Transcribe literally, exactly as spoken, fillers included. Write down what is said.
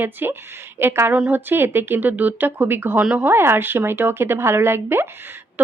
এর কারণ হচ্ছে এতে কিন্তু দুধটা খুবই ঘন হয় আর সেমাইটাও খেতে ভালো লাগবে। তো।